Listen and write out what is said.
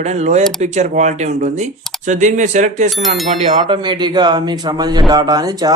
Lower picture quality ఉంటుంది. So దీన్ని మీరు సెలెక్ట్ చేసుకున్నారు అనుకోండి, ఆటోమేటిక్గా మీకు సంబంధించిన డాటా అనేది చాలా.